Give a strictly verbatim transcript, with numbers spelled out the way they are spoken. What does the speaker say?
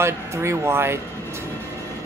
Three wide.